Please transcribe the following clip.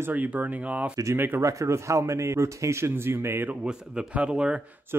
Are you burning off? Did you make a record with how many rotations you made with the pedaler? So